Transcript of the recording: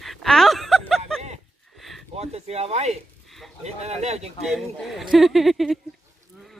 เอา พอจะเสือไว้ เฮ็ดอันนั้นแล้วจึงกิน.